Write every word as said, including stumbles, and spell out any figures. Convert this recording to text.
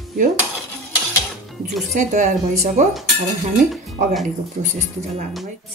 यो जुस चाहिँ तयार भइसक्यो। अब हामी अगाडिको प्रोसेसतिर लागौँ है।